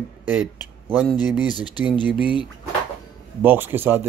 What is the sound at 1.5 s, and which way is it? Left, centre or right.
Speech, centre.